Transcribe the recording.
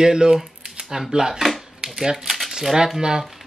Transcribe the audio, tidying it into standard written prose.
Yellow and black. Okay, so right now